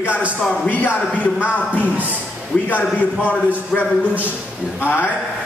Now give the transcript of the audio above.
Gotta start, we gotta be the mouthpiece. We gotta be a part of this revolution. All right?